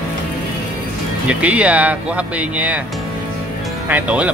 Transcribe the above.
Nhật ký của Happy nha. 2 tuổi là.